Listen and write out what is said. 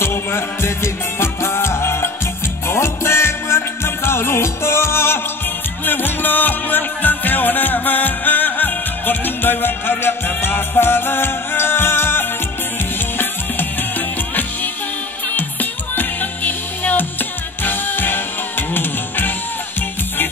มาเจจิงพักผ้า โตแตงเหมือนน้ำเต้าลูกโต และผมลอเหมือนนางแก้วหน้ามา คนโดยว่าเขาเรียกแต่ปากปลาลา ต้องกินนมชา